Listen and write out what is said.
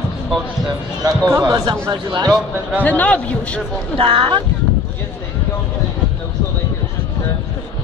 Kosztem Krakowa. Kogo zauważyłaś? Zenobiusz. Tak. 25. Jubileuszowej pielgrzymce.